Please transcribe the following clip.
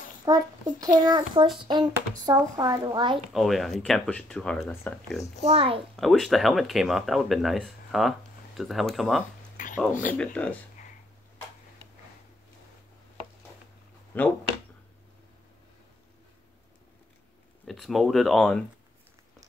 But you cannot push in so hard, right? Oh yeah, you can't push it too hard. That's not good. Why? I wish the helmet came off. That would have been nice. Huh? Does the helmet come off? Oh, maybe it does. Nope. It's molded on.